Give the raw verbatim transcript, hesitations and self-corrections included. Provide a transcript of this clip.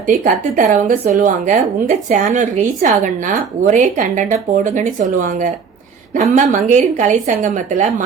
கற்று தரவங்க சொல்லுவாங்க, உங்கள் சேனல் ரீச் ஆகணும்னா ஒரே கண்டென்ட்டை போடுங்கன்னு சொல்லுவாங்க. நம்ம மங்கையரின் கலை சங்கமத்தில்.